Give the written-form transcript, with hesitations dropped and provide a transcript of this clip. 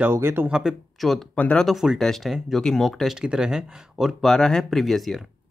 जाओगे तो वहाँ पे 15 तो फुल टेस्ट हैं जो कि मॉक टेस्ट की तरह हैं, और 12 हैं प्रीवियस ईयर।